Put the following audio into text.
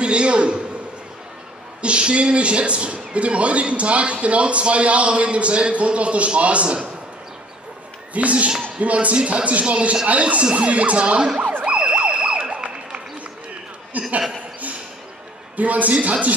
Jubiläum. Ich stehe nämlich jetzt mit dem heutigen Tag genau 2 Jahre wegen demselben Grund auf der Straße. Wie man sieht, hat sich noch nicht allzu viel getan. Wie man sieht, hat sich